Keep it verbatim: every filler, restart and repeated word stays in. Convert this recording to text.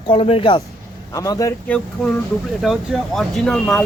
কলমের গাছ আমাদের কেউ কোনো, এটা হচ্ছে অরিজিনাল মাল।